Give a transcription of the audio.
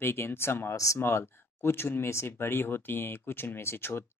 big and some are small. कुछ उनमें से बड़ी होती हैं, कुछ उनमें से